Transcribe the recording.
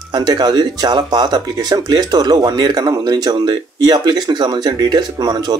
అంతేకాదు, ఇది చాలా పాత అప్లికేషన్, ప్లే స్టోర్లో 1 year కన్నా ముందు నుంచే ఉంది. ఈ అప్లికేషన్కి సంబంధించిన డీటెయిల్స్ ఇప్పుడు మనం చూద్దాం.